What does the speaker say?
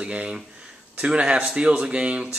A game, 2.5 steals a game,